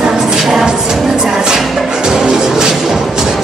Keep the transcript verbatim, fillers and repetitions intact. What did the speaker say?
Hypnotized.